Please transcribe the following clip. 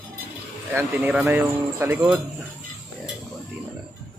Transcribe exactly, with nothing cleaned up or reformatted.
Ayan, tinira na yung sa likod. Ayan, konti na lang.